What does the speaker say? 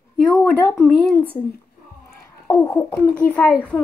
Yo, what up mensen? Oh, hoe kom ik hier veilig?